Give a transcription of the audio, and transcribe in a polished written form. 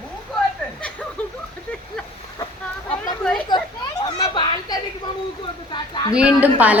വീണ്ടും പാല.